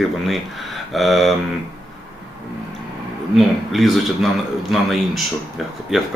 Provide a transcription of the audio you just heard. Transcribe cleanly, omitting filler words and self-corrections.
Вони ну, лізуть одна на іншу, як.